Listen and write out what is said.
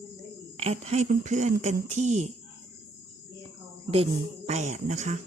แอดให้เพื่อนๆกันที่ เด่น 8 นะคะ